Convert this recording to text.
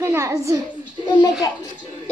Bananas. They make it.